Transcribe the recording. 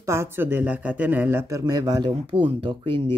Spazio della catenella per me vale un punto, quindi